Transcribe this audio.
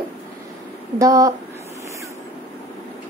The.